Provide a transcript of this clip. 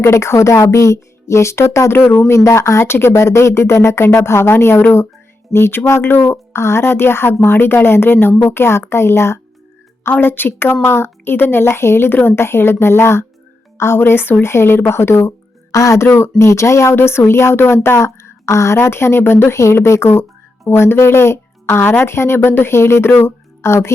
ಒಳಗಡೆಗೆ ಹೋದ ಅಭಿ ಎಷ್ಟೊತ್ತಾದ್ರೂ ರೂಮಿಂದ ಆಚೆಗೆ ಬರ್ದೇ ಇದ್ದಿದ್ದನ್ನ ಕಂಡ ಭವಾನಿ ಅವರು, ನಿಜವಾಗ್ಲೂ ಆರಾಧ್ಯ ಹಾಗೆ ಮಾಡಿದಾಳೆ ಅಂದ್ರೆ ನಂಬೋಕೆ ಆಗ್ತಾ ಇಲ್ಲ. ಅವಳ ಚಿಕ್ಕಮ್ಮ ಇದನ್ನೆಲ್ಲ ಹೇಳಿದ್ರು ಅಂತ ಹೇಳಿದ್ನಲ್ಲ, ಅವರೇ ಸುಳ್ಳು ಹೇಳಿರಬಹುದು. ಆದ್ರೂ ನಿಜ ಯಾವುದು ಸುಳ್ಳು ಯಾವುದು ಅಂತ ಆರಾಧ್ಯನೇ ಬಂದು ಹೇಳಬೇಕು. ಒಂದ್ ವೇಳೆ ಆರಾಧ್ಯನೇ ಬಂದು ಹೇಳಿದ್ರು ಅಭಿ.